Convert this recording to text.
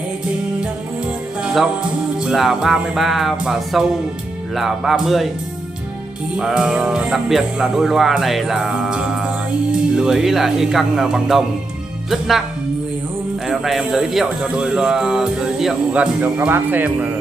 Rộng là 33 và sâu là 30. Và đặc biệt là đôi loa này là lưới là e căng là bằng đồng, rất nặng. Đây, hôm nay em giới thiệu cho đôi loa, giới thiệu gần cho các bác xem.